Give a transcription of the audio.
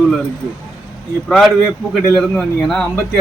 இருக்குது. நீங்கள் ப்ராட்வே பூக்கடையிலேருந்து வந்தீங்கன்னா 56.